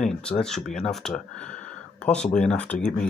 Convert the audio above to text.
So that should be enough to, possibly enough to get me